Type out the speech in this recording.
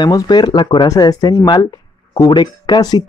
Podemos ver, la coraza de este animal cubre casi